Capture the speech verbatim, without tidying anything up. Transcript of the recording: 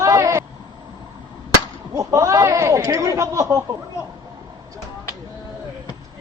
와! 개구리 깜빡.